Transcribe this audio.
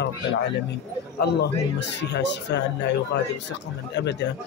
رب العالمين. اللهم اشفها شفاء لا يغادر سقما أبدا.